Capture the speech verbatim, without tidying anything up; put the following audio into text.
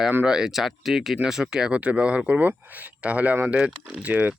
আমরা এই চারটি কীটনাশককে একত্রে ব্যবহার করব, তাহলে আমাদের যে।